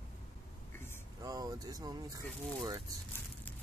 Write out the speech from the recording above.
Oh, het is nog niet geroerd.